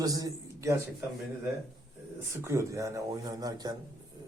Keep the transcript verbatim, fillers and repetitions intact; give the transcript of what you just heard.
Süresi gerçekten beni de e, sıkıyordu. Yani oyun oynarken.